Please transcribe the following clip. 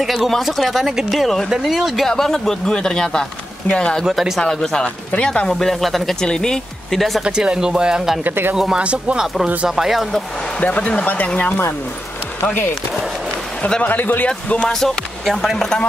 Ketika gue masuk kelihatannya gede loh, dan ini lega banget buat gue ternyata. Nggak, gue tadi salah, gue salah. Ternyata mobil yang kelihatan kecil ini tidak sekecil yang gue bayangkan. Ketika gue masuk, gue nggak perlu susah payah untuk dapetin tempat yang nyaman. Oke, pertama kali gue lihat, gue masuk, yang paling pertama.